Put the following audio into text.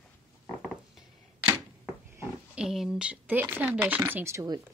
And that foundation seems to work